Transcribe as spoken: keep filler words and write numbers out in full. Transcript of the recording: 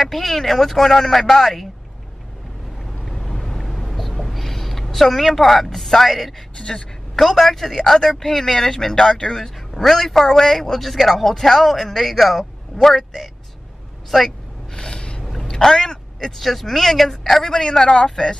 Pain and what's going on in my body. So me and Paul have decided to just go back to the other pain management doctor who's really far away. We'll just get a hotel and there you go. Worth it. It's like, I'm, it's just me against everybody in that office.